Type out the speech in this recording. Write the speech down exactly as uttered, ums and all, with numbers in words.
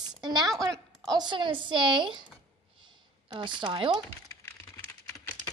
And now I'm also gonna say uh, style.